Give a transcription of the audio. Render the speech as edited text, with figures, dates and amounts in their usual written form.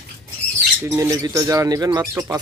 3 দিনের ভিতর যারা নেবেন মাত্র 5।